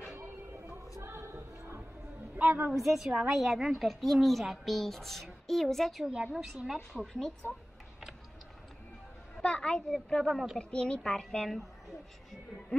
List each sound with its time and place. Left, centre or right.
1.0 s music: right
2.3 s a woman's voice: right
2.7 s a woman's voice: centre
9.4 s a woman's voice: centre
10.3 s a woman's voice: centre
10.6 s a woman's voice: centre